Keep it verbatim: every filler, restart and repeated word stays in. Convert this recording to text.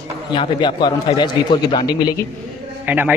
यहाँ पे भी आपको R one five S V four की ब्रांडिंग मिलेगी। एंड हमारी।